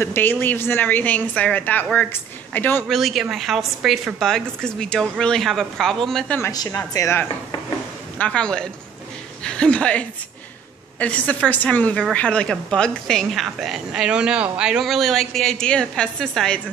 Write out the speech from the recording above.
Put bay leaves and everything, so I read that works. I don't really get my house sprayed for bugs because we don't really have a problem with them. I should not say that. Knock on wood. But this is the first time we've ever had like a bug thing happen. I don't know. I don't really like the idea of pesticides.